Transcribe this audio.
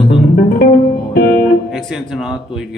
어떤 뭐 액센트나 또 이렇게.